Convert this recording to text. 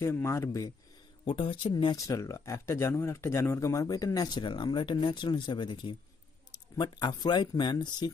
মারবে, ওটা হচ্ছে ন্যাচারাল ল। একটা জানোয়ার একটা জানোয়ারকে মারবে, এটা ন্যাচারাল, আমরা এটা ন্যাচারাল হিসাবে দেখি। But upright man, she